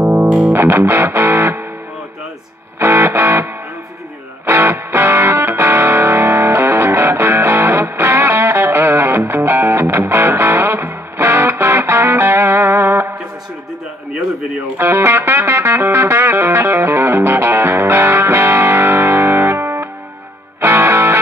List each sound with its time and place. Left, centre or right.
0.0 s music: right
0.5 s music: right
2.8 s music: right
4.5 s music: right
14.8 s music: right